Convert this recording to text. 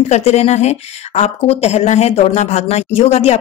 करते रहना है, आपको टहलना है, दौड़ना, भागना, योग आदि।